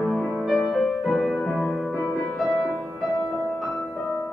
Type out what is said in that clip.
(no speech)